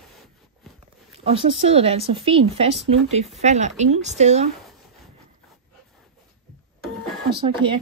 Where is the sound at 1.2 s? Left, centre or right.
Centre.